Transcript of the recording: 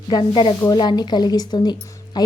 గందరగోళాన్ని కలిగిస్తుంది.